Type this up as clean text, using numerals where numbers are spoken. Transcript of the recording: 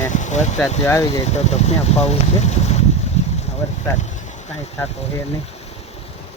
વરસાદ જો આવી જાય તો ક્યાં પાવું છે? વરસાદ કાંઈ થતો છે નહીં.